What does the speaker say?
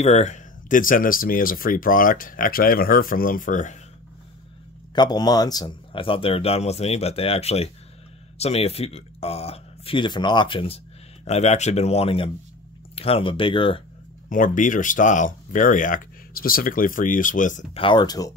Vevor did send this to me as a free product. Actually, I haven't heard from them for a couple months, and I thought they were done with me, but they actually sent me a few different options. And I've actually been wanting a kind of a bigger, more beater style Variac, specifically for use with power tool.